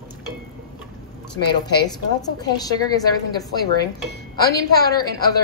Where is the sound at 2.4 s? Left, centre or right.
Centre.